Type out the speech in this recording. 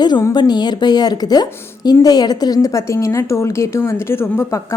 ரொம்ப நியர்பையாக இருக்குது. இந்த இடத்துலேருந்து பார்த்தீங்கன்னா டோல்கேட்டும் வந்துட்டு ரொம்ப பக்கம்.